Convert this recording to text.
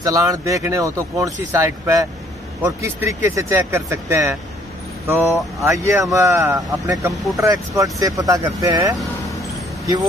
चालान देखने हो तो कौन सी साइट पे और किस तरीके से चेक कर सकते हैं। तो आइए हम अपने कंप्यूटर एक्सपर्ट से पता करते हैं कि वो।